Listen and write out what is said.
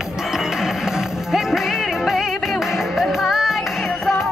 Hey, pretty baby with the high heels on.